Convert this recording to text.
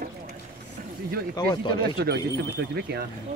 你就到我大了就是欲行。